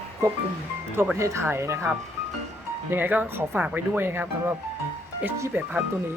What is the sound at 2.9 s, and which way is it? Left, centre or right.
Speech, right.